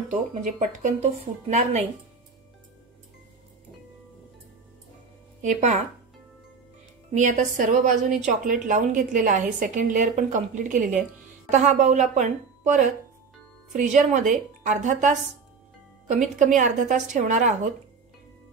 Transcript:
तो म्हणजे पटकन तो फुटणार नाही. हे पहा, मी आता सर्व बाजूनी चॉकलेट लावून घेतलेला आहे. सेकंड लेअर पण कंप्लीट केलेली आहे. आता हा बाउल आपण परत फ्रीजरमध्ये अर्धा तास, कमीत कमी अर्धा तास ठेवणार आहोत.